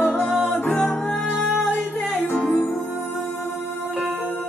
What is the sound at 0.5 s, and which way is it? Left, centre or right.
Music, centre.